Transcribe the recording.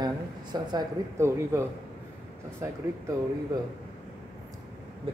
Án Sunshine Crystal River. Sunshine Crystal River.